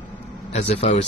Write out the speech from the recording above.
As if I was